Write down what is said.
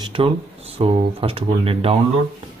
Install. So first of all, need download.